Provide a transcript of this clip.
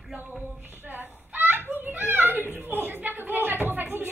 Blanche. J'espère que vous n'êtes pas trop fatigué.